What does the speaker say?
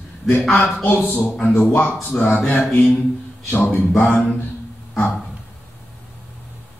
The earth also and the works that are therein shall be burned up.